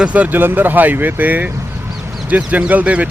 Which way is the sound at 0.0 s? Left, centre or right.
Right.